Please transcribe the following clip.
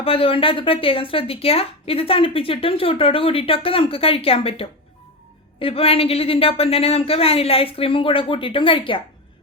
അപ്പോൾ അതുകൊണ്ട് അത് പ്രത്യേകം ശ്രദ്ധിക്കുക. ഇത് തണുപ്പിച്ചിട്ടും ചൂട്ടോട് കൂടിയിട്ടൊക്കെ നമുക്ക് കഴിക്കാൻ പറ്റും. ഇതിപ്പോൾ വേണമെങ്കിൽ ഇതിന്റെ ഒപ്പം തന്നെ നമുക്ക് വാനില ഐസ്ക്രീമും കൂടെ കൂട്ടിയിട്ടും കഴിക്കാം.